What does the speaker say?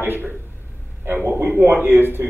District. And what we want is to